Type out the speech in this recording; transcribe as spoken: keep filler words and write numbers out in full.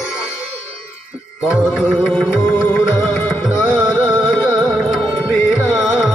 পথ মোরা।